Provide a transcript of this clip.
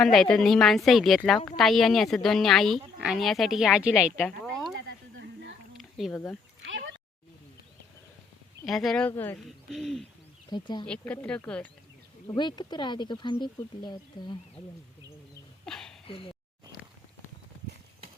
लायतो ही माणसं इली आहेत लाव ताई आणि असं दोन्ही आई आणि यासाठी ही आजी लायता. ही बघा, ह्या सर्व कर, एकत्र कर. अगं, एकत्र राहते का? फांदी फुटल्या आता.